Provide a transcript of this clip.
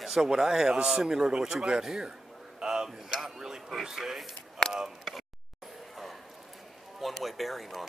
So what I have is similar to what you've got here. Not really per se. One-way bearing on.